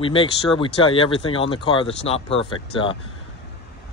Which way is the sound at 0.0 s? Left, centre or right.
Centre.